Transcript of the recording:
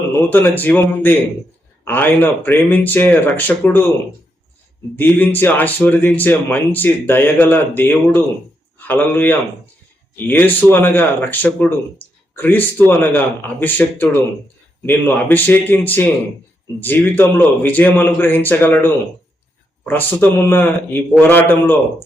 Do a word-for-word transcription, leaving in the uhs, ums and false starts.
నూతన జీవం ఉంది. ఆయన ప్రేమించే రక్షకుడు, దీవించి ఆశీర్వదించే మంచి దయగల దేవుడు. హల్లెలూయా. యేసు అనగా రక్షకుడు, క్రీస్తు అనగా అభిషక్తుడు. నిన్ను అభిషేకించి జీవితంలో విజయం అనుగ్రహించగలడు. ప్రస్తుతం ఉన్న ఈ పోరాటంలో.